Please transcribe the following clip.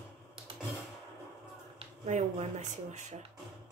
Na jó van, ne szívossa.